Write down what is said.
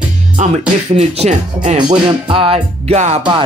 I'm an infinite champ, and what am I? God by.